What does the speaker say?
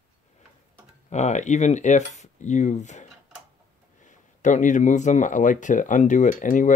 Even if you don't need to move them, I like to undo it anyway.